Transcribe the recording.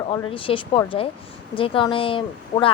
Already শেষ পর্যায়ে, যে কারণে ওরা।